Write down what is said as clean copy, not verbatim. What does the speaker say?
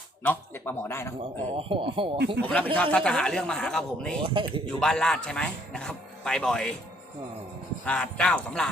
เนาะเรียกปลาหมอได้เนาะ ผมรับผิดชอบถ้าจะหาเรื่องมาหากับผมนี่ อยู่บ้านลาดใช่ไหมนะครับ ไปบ่อย หาดเจ้าสำราญ